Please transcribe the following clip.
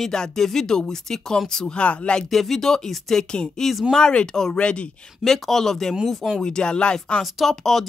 That Davido will still come to her. Like, Davido is taken, he's married already. Make all of them move on with their life and stop all.